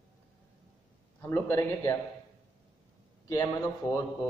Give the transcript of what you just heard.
हम लोग करेंगे क्या, KMnO4 को।